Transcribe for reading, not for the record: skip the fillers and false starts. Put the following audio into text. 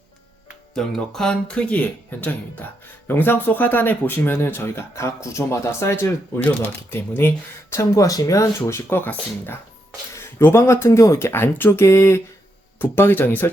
넉넉한 크기의 현장입니다. 영상 속 하단에 보시면은 저희가 각 구조마다 사이즈를 올려놓았기 때문에 참고하시면 좋으실 것 같습니다. 요 방 같은 경우 이렇게 안쪽에 붙박이장이